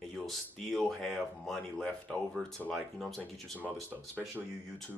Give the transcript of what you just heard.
And you'll still have money left over to, like, you know what I'm saying, get you some other stuff, especially you YouTube.